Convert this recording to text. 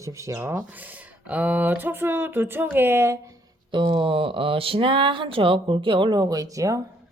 보십시오. 촉수 두 촉에 또 신화 한 촉 굵게 올라오고 있지요.